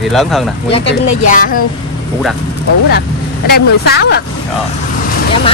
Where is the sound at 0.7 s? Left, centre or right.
Centre.